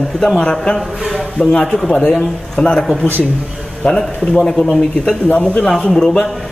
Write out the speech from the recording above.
Kita mengharapkan mengacu kepada yang kena refocusing. Karena pertumbuhan ekonomi kita nggak mungkin langsung berubah.